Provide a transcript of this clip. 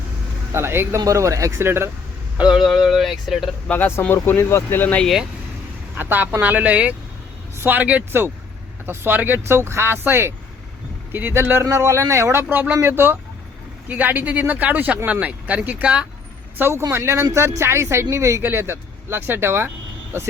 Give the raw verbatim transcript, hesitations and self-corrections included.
चला, एकदम बरोबर. ॲक्सिलेटर हळूहळू हळूहळू ॲक्सिलेटर. बघा, समोर कोणीच बसलेलं नाहीये. आता आपण आलेलो आहे स्वारगेट चौक. आता स्वारगेट चौक हा असा आहे की तिथे लर्नरवाल्यांना एवढा प्रॉब्लेम येतो की गाडी ते तिथनं काढू शकणार नाही. कारण की का, चौक म्हणल्यानंतर चारही साईडनी व्हेकल येतात, लक्षात ठेवा. तसे.